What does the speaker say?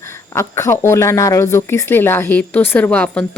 अख्खा ओला नारळ जो किसलेला आहे तो सर्व आपण.